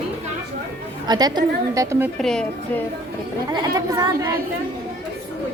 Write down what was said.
А де то ми при? А ти казала,